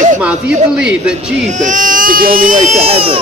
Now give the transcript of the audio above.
Smile. Do you believe that Jesus is the only way to heaven?